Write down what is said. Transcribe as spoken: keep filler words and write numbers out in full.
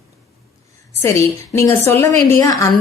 சரி, நீங்க சொல்ல வேண்டிய அந்த